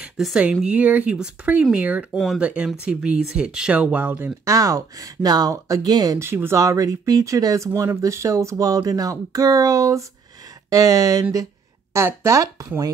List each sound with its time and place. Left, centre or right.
0.2 s speech: centre
2.1 s speech: centre
2.4 s speech: centre
3.7 s speech: right
4.5 s speech: right
5.9 s speech: right
6.1 s speech: right
6.6 s speech: right